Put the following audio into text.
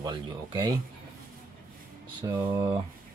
Value, okay? So,